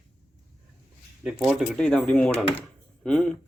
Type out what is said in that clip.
இப்படி போட்டுக்கிட்டு இதை அப்படி மூடணும்.